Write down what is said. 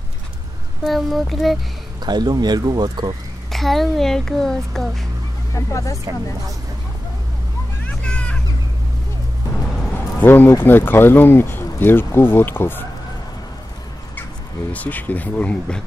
Որ մուկն է քայլում երկու ոտքով։ Քայլում երկու ոտքով։ Պատասխան է հարցը։ Որ մուկն է քայլում երկու ոտքով։ Ես ինչ գիտեմ որ մուկ է։